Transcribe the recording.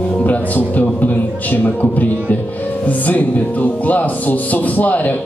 Brațul tău blând ce mă cuprinde, zâmbetul, glasul, suflarea.